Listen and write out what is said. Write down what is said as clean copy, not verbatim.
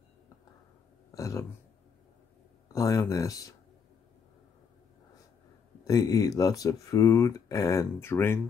As a lioness. They eat lots of food and drink.